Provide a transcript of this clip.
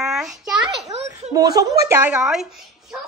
Trời ơi. Mua súng quá trời rồi.